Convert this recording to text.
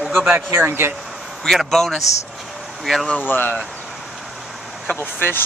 We'll go back here and get, we got a bonus. We got a little, couple fish.